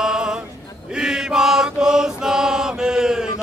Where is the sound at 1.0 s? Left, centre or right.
Centre.